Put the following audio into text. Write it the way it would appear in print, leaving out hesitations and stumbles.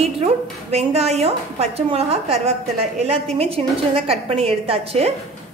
Beetroot, வெங்காயம், பச்சை மிளகா, கருவேப்பிலை எல்லாத்தையுமே சின்ன சின்னதாக கட் பண்ணி எடுத்தாச்சு.